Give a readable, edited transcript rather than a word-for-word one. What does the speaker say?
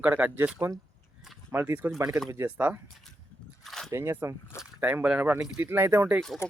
ఇక్కడ కట్ చేసుకొని మళ్ళీ తీసుకొచ్చి బండికి అయితే ఫిట్ చేస్తా. ఏం చేస్తాం, టైం పడినప్పుడు అన్ని ఇట్లా అయితే ఉంటాయి. ఒక్కొక్క.